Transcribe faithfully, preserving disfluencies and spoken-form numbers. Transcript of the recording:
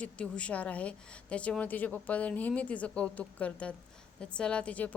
ती हुशार आहे, त्याच्यामुळे तिचे पप्पा नेहमी तिचं कौतुक करतात. तर चला, तिचे.